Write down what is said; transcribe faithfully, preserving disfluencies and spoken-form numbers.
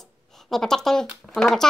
They protect them from overcharging.